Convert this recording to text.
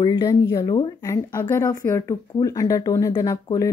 Golden yellow. And अगर आप fair to cool undertone है then आप